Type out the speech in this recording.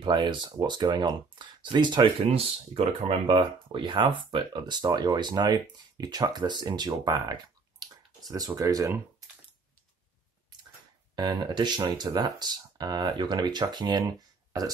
Players what's going on. So these tokens, you've got to remember what you have, but at the start you always know, you chuck this into your bag. So this all goes in. And additionally to that, you're going to be chucking in, as it